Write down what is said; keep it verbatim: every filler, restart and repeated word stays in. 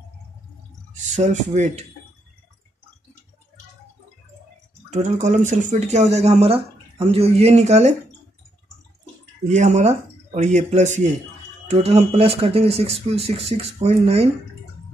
Self weight, total column self weight क्या हो जाएगा हमारा, हम जो ये निकाले ये हमारा और ये प्लस ये, टोटल हम प्लस कर देंगे six six six point nine।